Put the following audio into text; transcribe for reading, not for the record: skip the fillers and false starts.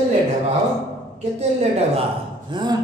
Late ହେବା ହୋ? କେତେ ଲେଟ୍ ହେବା? ହାଁ?